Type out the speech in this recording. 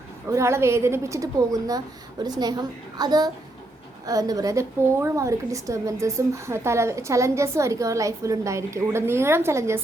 ഒരാളെ വേദനിപ്പിച്ചിട്ട് പോകുന്ന ഒരു സ്നേഹം, അത് എന്താ പറയുക, അതെപ്പോഴും അവർക്ക് ഡിസ്റ്റർബൻസസും ചലഞ്ചസും ആയിരിക്കും അവരുടെ ലൈഫിൽ ഉണ്ടായിരിക്കും. ഉടനീളം ചലഞ്ചസ്.